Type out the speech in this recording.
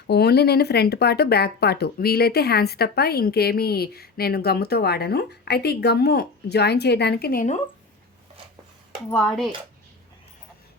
Only నేను front part, back part, వీలైతే hands తప్ప ఇంకేమీ నేను గమ్ముతో వాడను. అయితే ఈ గమ్ము జాయిన్ చేయడానికి నేను వాడే